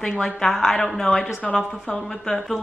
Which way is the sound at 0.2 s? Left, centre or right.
Centre.